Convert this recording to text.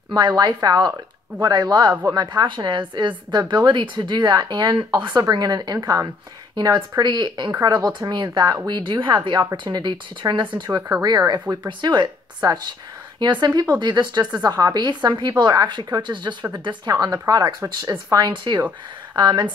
my life out, what I love, what my passion is, is the ability to do that and also bring in an income. You know, it's pretty incredible to me that we do have the opportunity to turn this into a career if we pursue it such. You know, some people do this just as a hobby. Some people are actually coaches just for the discount on the products, which is fine too. And